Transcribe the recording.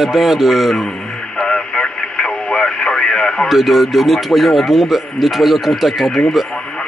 Un bain de nettoyant en bombe, nettoyant contact en bombe.